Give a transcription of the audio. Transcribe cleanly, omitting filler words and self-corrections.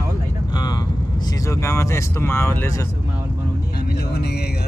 सिजोकामा चाहिँ यस्तो माहौलले छ। माहौल बनाउने। हामीले।